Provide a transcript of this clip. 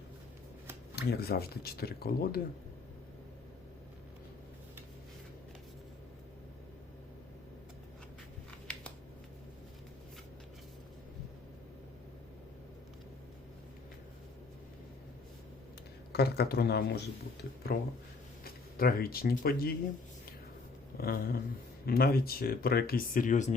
Як завжди, 4 колоди. Картка труна може бути про трагічні події, навіть про якісь серйозні.